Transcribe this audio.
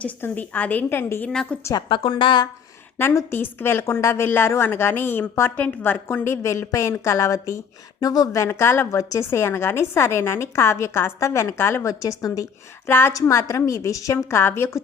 చేస్తుంది. అదేంటండి నాకు చెప్పకుండా నన్ను తీసుకువెళ్ళకుండా వెళ్ళారు అనగానే ఇంపార్టెంట్ వర్క్ ఉండి వెళ్ళిపోయాను కళావతి, నువ్వు వెనకాల వచ్చేసే అనగానే సరేనని కావ్య కాస్త వెనకాల వచ్చేస్తుంది. రాజ్ మాత్రం ఈ విషయం కావ్యకు